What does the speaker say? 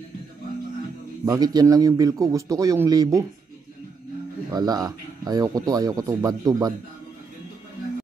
Bakit yan lang yung bill ko? Gusto ko yung libo. Wala ah. Ayaw ko to, ayaw ko to. Bad to bad.